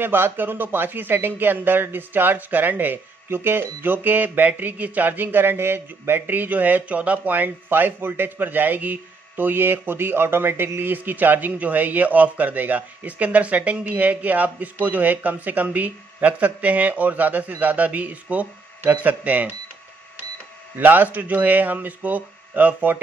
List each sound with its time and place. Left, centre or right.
0.0 s a man's voice: right
20.7 s a man's voice: right